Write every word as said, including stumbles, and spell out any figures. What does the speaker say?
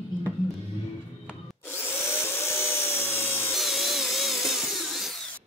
(no speech)